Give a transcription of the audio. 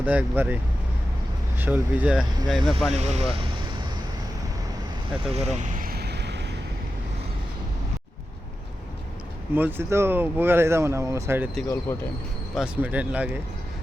একবারে শোল ভিজা গাইমে পানি পড়বা, এত গরম। মসজিদও বোগালে তেমন আমার সাইডের থেকে অল্প টাইম, 5 মিনিট লাগে।